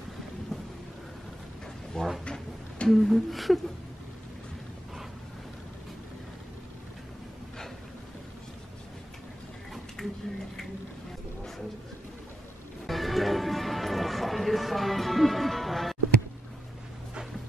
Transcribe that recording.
Warm. Mm-hmm.